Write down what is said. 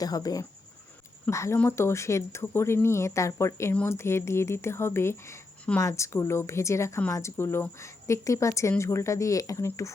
হবে। ভালো মতো সেদ্ধ করে নিয়ে তারপর এর মধ্যে দিয়ে দিতে হবে মাছগুলো, ভেজে রাখা মাছগুলো। দেখতেই পাচ্ছেন ঝোলটা দিয়ে এখন একটু।